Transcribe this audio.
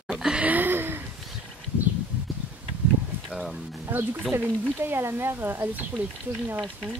Alors du coup, si tu avais une bouteille à la mer à laisser pour les futures générations,